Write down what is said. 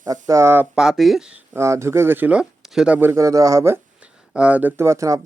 একটা পাতি ঢুকে গেছিলো, সেটা বের করে দেওয়া হবে। দেখতে পাচ্ছেন।